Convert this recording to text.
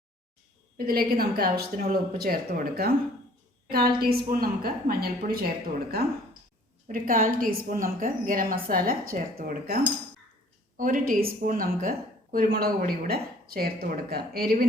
ഇതിലേക്ക് നമുക്ക് ആവശ്യത്തിനുള്ള ഉപ്പ് ചേർത്ത് കൊടുക്കാം. 1/4 ടീസ്പൂൺ നമുക്ക് മഞ്ഞൾപ്പൊടി ചേർത്ത് കൊടുക്കാം. ഒരു 1/4 ടീസ്പൂൺ നമുക്ക് ഗരം മസാല ചേർത്ത് കൊടുക്കാം. 1 ടീസ്പൂൺ നമുക്ക് കുരുമുളക് പൊടി കൂടെ ചേർത്ത് കൊടുക്കാം. എരിവിന്.